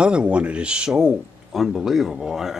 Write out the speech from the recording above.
Another one that is so unbelievable.